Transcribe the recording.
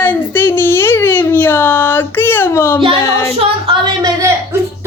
Ben seni yerim ya. Kıyamam ben. Yani o şu an AVM'de 3